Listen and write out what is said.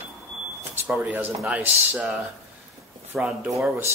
This property has a nice front door with